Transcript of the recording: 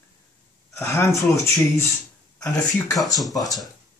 a handful of cheese and a few cuts of butter.